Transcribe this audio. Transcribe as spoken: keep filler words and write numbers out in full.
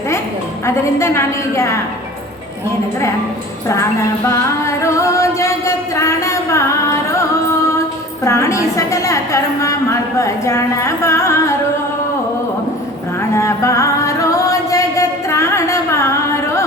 ಅದರಿಂದ ನಾನೀಗ ಏನಂದ್ರೆ, ಪ್ರಾಣ ಬಾರೋ ಜಗತ್ರಾಣ ಬಾರೋ, ಪ್ರಾಣಿ ಸಕಲ ಕರ್ಮ ಮಲ್ಪ ಜಾಣ ಬಾರೋ, ಪ್ರಾಣ ಬಾರೋ ಜಗತ್ರಾಣ ಬಾರೋ.